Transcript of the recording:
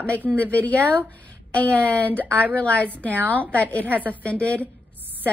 Making the video, and I realize now that it has offended